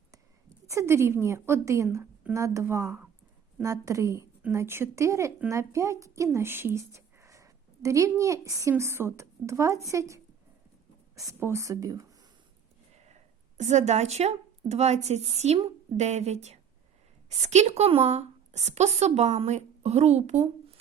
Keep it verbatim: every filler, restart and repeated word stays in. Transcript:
Це дорівнює один на два, на три, на чотири, на п'ять і на шість. Дорівнює сімсот двадцять способів. Задача двадцять сім дев'ять. Скількома способами групу